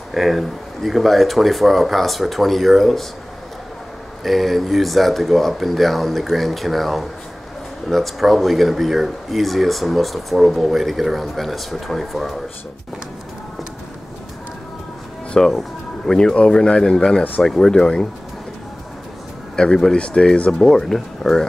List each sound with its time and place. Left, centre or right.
0.1 s speech: centre
4.2 s speech: centre
15.3 s speech: centre
19.5 s speech: centre